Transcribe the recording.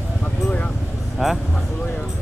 40 ya. Hah? 40 ya.